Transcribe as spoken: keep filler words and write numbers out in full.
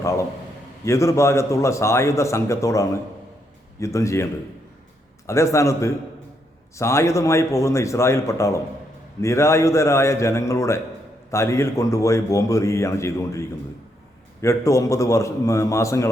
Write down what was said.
പട്ടാളം എതിർഭാഗത്തുള്ള സായുധ സംഘത്തോടാണ് യുദ്ധം ചെയ്യേണ്ടത്. അതേ സ്ഥാനത്ത് സായുധമായി പോകുന്ന ഇസ്രായേൽ പട്ടാളം നിരായുധരായ ജനങ്ങളുടെ തലയിൽ കൊണ്ടുപോയി ബോംബ് എറിയുകയാണ് ചെയ്തുകൊണ്ടിരിക്കുന്നത്. എട്ട് ഒമ്പത് വർഷം മാസങ്ങൾ.